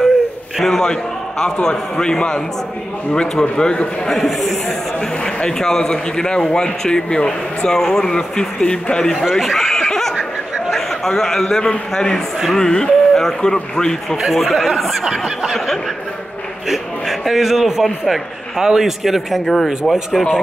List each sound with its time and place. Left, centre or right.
0.7 s a man's voice: centre
4.1 s a man's voice: centre
5.2 s a man's voice: centre
9.3 s snicker: centre
10.7 s a sound: centre
11.5 s a man's voice: centre
14.1 s a man's voice: centre
15.0 s a man's voice: centre
15.5 s a man's voice: centre
19.4 s a man's voice: centre